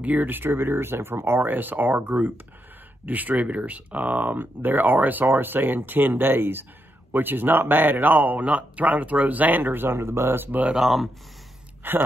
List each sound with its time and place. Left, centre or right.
0.0 s speech: right
10.7 s speech: centre
11.8 s speech: right